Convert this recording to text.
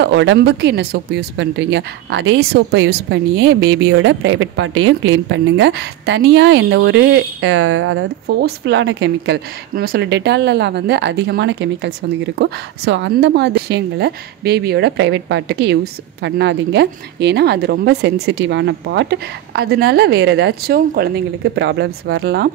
உடம்புக்கு என்ன soap use பண்ணுறீங்க, அதே சோப்பை யூஸ் பண்ணியே பேபியோட ப்ரைவேட் பார்ட்டையும் க்ளீன் பண்ணுங்கள். தனியாக எந்த ஒரு அதாவது ஃபோர்ஸ்ஃபுல்லான கெமிக்கல், நம்ம சொல்ல டெட்டாலெலாம் வந்து அதிகமான கெமிக்கல்ஸ் வந்து இருக்கும். ஸோ அந்த மாதிரி விஷயங்களை பேபியோட ப்ரைவேட் பார்ட்டுக்கு யூஸ் பண்ணாதீங்க. ஏன்னா அது ரொம்ப சென்சிட்டிவான பார்ட். அதனால வேறு ஏதாச்சும் குழந்தைங்களுக்கு ப்ராப்ளம்ஸ் வரலாம்.